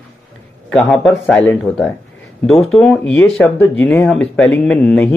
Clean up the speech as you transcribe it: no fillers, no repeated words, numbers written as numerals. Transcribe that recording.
कहां पर साइलेंट होता है। दोस्तों ये शब्द जिन्हें हम स्पेलिंग में नहीं